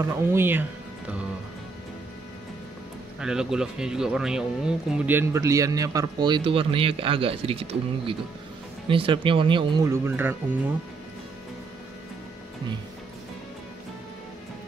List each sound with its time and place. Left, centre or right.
0.0 s speech: centre
3.2 s speech: centre